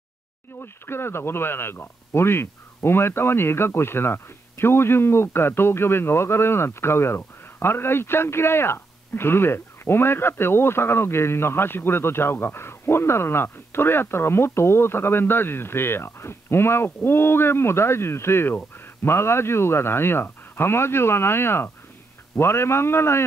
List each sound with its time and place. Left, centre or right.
0.6 s speech: left